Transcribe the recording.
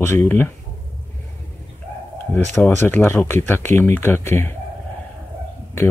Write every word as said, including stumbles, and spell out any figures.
Posible. Esta va a ser la roquita química que, que